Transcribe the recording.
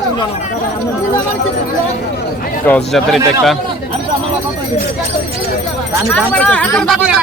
Cross জাতের এটা একটা।